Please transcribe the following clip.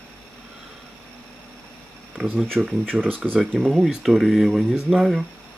Про значок ничего рассказать не могу, историю я его не знаю.